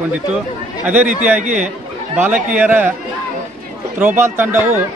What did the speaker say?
ಕೊಂಡಿತು. ಅದೇ ರೀತಿಯಾಗಿ ಬಾಲಕಿಯರ ಥ್ರೋಬಾಲ್ ತಂಡವು.